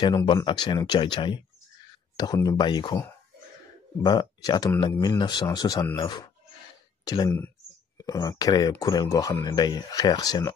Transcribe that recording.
Seenu bon ak seenu caay-caay taxul ñu bàyyi ko ba ci atum nag 1969 ci lañ créé kuréel goo xam ne day xeex seen.